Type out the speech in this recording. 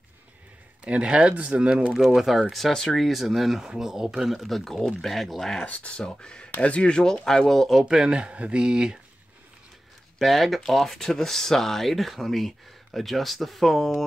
and heads, and then we'll go with our accessories, and then we'll open the Goldbag last. So, as usual, I will open the bag off to the side. Let me adjust the phone.